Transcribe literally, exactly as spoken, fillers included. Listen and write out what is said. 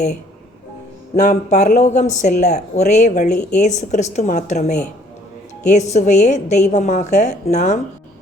நாம் பரலோகம் செல்ல ஒரே வழி இயேசு கிறிஸ்து மாத்திரமே. இயேசுவையே தெய்வமாக நாம்.